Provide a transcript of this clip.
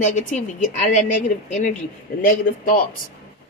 Negativity. Get out of that negative energy, the negative thoughts.